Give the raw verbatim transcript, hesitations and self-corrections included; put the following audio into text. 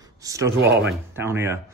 Stud walling down here.